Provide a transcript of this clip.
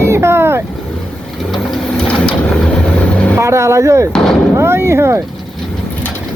Hai. Pada lai se. Hai, hai.